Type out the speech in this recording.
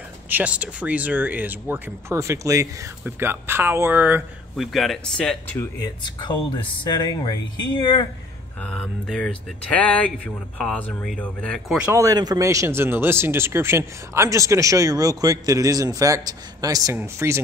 Chest freezer is working perfectly. We've got power. We've got it set to its coldest setting right here. There's the tag if you want to pause and read over that. Of course, all that information's in the listing description. I'm just going to show you real quick that it is in fact nice and freezing.